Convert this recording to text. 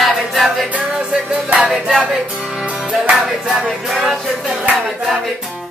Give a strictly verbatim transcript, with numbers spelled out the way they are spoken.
Lovey-dovey girl, shake the lovey-dovey. The lovey-dovey girl, shake the lovey-dovey.